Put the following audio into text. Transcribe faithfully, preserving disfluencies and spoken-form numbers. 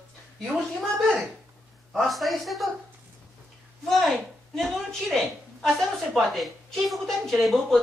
E ultima bere. Asta este tot. Vai, nenorocire! Asta nu se poate. Ce-ai făcut, amice? Le-ai băut pe